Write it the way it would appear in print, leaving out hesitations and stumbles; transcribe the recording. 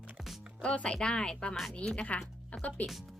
ก็ใส่ได้ประมาณนี้นะคะ แล้วก็ปิด